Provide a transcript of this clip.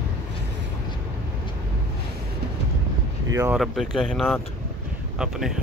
या रब कायनात अपने।